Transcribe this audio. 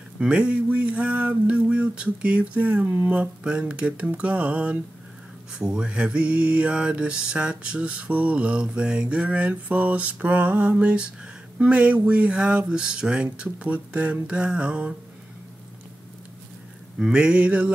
May we have the will to give them up and get them gone. For heavy are the satchels full of anger and false promise. May we have the strength to put them down. May the